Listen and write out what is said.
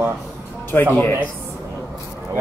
Try DX.